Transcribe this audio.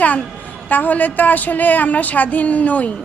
চান, তাহলে তো আসলে আমরা স্বাধীন নই।